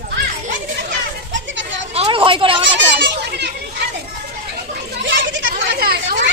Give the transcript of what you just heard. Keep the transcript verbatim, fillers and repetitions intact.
আমার ভয় করে, আমার কাছে আয়। আমার কাছে আয়, আমার।